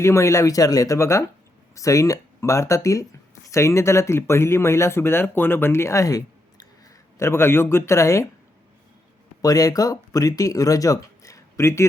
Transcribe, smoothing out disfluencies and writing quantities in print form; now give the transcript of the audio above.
महिला विचारले तर बघा, भारतातील सैन्य दलातील पहिली महिला सुभेदार कोण बनली आहे? तर बघा, योग्य उत्तर आहे पर्याय क, प्रीती रजक. प्रीती.